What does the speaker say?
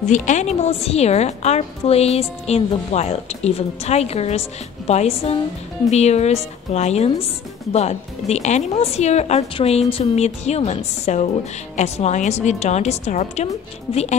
The animals here are placed in the wild, even tigers, bison, bears, lions. But the animals here are trained to meet humans, so as long as we don't disturb them, the